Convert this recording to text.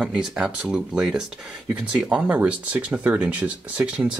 Company's absolute latest. You can see on my wrist, 6 1/3 inches, 16.